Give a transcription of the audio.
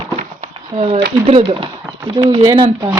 ಇದ್ರದ್ದು ಇದು ಏನಂತ.